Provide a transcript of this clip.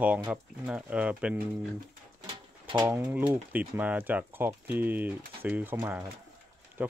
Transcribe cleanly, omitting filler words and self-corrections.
ทองครับนะเป็น ท้องลูกติดมาจากคอกที่ซื้อเข้ามาครับ เจ้า